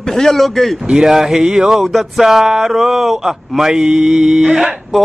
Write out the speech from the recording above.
Bixiyo loo geeyo. Ilaahayow dad saarow ah may.